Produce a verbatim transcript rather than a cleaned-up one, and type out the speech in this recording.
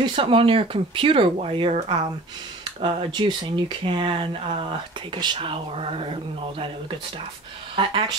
Do something on your computer while you're um, uh, juicing. You can uh, take a shower and all that other good stuff. I actually